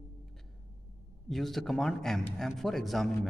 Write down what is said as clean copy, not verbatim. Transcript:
Use the command M for examine.